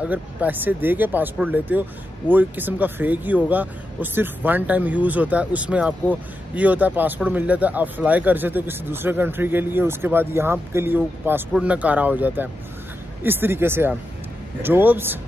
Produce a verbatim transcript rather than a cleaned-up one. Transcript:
अगर पैसे दे के पासपोर्ट लेते हो वो एक किस्म का फेक ही होगा, वो सिर्फ one time use होता है। उसमें आपको ये होता है पासपोर्ट मिल जाता है, आप फ्लाई कर जाते हो किसी दूसरे कंट्री के लिए, उसके बाद यहाँ के लिए वो पासपोर्ट नकारा हो जाता है। इस तरीके से आप जॉब्स।